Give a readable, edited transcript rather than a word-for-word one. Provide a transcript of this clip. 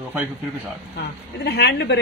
₹550 ಆಗುತ್ತೆ. ಇದನ್ನ ಹ್ಯಾಂಡ್ ಬೇರೆ.